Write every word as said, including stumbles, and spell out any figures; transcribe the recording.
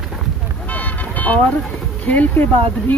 और खेल के बाद भी।